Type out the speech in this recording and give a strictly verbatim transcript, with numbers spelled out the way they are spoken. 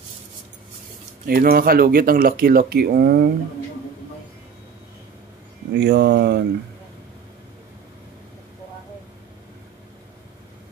Ayun mga kalugit, ang lucky-lucky oh. Ayan.